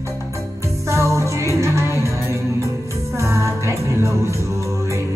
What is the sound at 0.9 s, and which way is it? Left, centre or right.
Music, right.